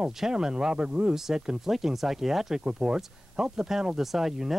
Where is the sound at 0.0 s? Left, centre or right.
Centre.